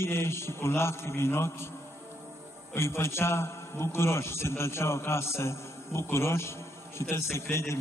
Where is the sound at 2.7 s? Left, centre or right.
Left.